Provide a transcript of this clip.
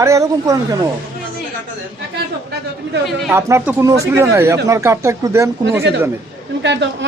আরে এরকম করেন কেন? আপনার তো কোনো অসুবিধা নাই, আপনার কার্ডটা একটু দেন, কোনো অসুবিধা নেই। তুমি কাট দাও।